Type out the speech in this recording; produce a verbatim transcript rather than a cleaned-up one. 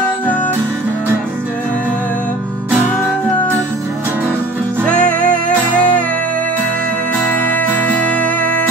I lost myself. I lost myself.